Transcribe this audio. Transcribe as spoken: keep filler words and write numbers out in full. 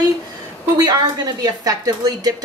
But we are gonna be effectively dip.